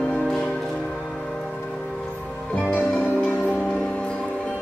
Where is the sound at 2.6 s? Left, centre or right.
Left.